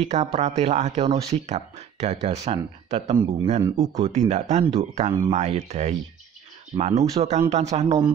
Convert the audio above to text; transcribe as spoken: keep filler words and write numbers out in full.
Kapratelakake ana sikap, gagasan, tetembungan uga tindak tanduk kang maedhahi. Manungsa kang tansah nampa.